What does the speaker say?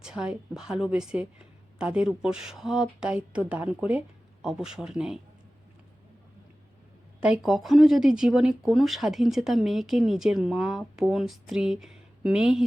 ইচ্ছায় ভালোবেসে তাদের উপর সব দায়িত্ব দান করে অবসর নেয়। তাই কখনো যদি জীবনে কোনো স্বাধীনচেতা মেয়েকে নিজের মা, বোন, স্ত্রী, মেয়ে।